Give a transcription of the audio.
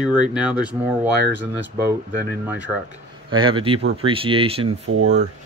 Right now there's more wires in this boat than in my truck. I have a deeper appreciation for